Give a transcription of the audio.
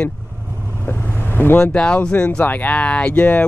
1000s, like, yeah,